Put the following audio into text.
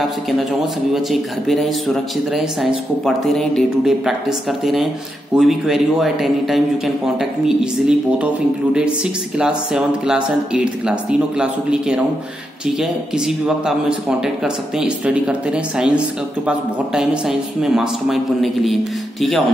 आपसे कहना चाहूंगा सभी बच्चे घर पे रहें, सुरक्षित रहें, साइंस को पढ़ते रहें, day to day practice करते रहें। कोई भी क्वेरी हो at any time you can contact me easily, both of included 6th class, 7th class and 8th class, तीनों क्लासों के लिए कह रहा हूँ, ठीक है। किसी भी वक्त आप मेरे से कॉन्टेक्ट कर सकते हैं। स्टडी करते रहें, साइंस आपके पास बहुत टाइम है साइंस में मास्टरमाइंड बनने के लिए, ठीक है।